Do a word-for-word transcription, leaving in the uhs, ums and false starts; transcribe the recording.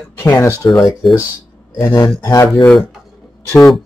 Canister like this, and then have your tube.